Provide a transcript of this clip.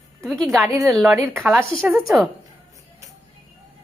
তুমি কি গাড়ির লরির খালাসি সেজেছো?